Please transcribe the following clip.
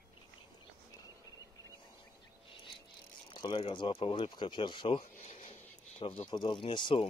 Kolega złapał rybkę pierwszą. Prawdopodobnie sum.